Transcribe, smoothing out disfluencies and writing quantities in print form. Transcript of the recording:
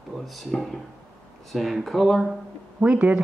Let's see. Same color. We did.